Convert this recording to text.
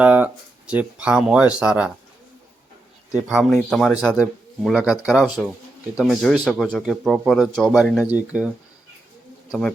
જે ફાર્મ હોય સારા, તે ફાર્મની તમારી સાથે મુલાકાત કરાવશો કે તમે જોઈ શકો છો કે પ્રોપર ચોબારી નજીક તમે.